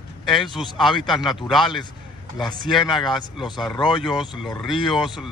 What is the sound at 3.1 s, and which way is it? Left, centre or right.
Speech, centre.